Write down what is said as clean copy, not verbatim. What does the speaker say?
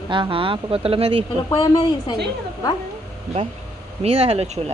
Ajá, ¿por cuánto lo medís? ¿Se lo puede medir, señor? Sí, lo puede medir. Va, mídaselo, chula.